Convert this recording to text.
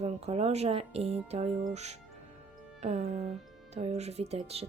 Kolorze i to już widać, że